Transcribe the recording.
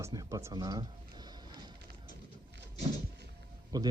Класних пацана.